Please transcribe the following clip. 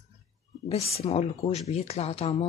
بس ما اقولكوش بيطلع طعمها.